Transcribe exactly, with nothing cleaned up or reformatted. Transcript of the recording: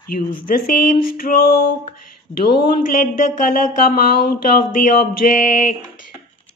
Use the same stroke. Don't let the color come out of the object.